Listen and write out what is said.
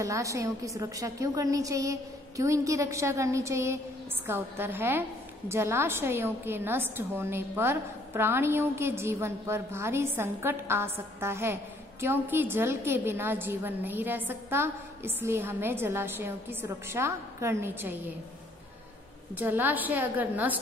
जलाशयों की सुरक्षा क्यों करनी चाहिए, क्यों इनकी रक्षा करनी चाहिए? इसका उत्तर है, जलाशयों के नष्ट होने पर प्राणियों के जीवन पर भारी संकट आ सकता है, क्योंकि जल के बिना जीवन नहीं रह सकता, इसलिए हमें जलाशयों की सुरक्षा करनी चाहिए। जलाशय अगर नष्ट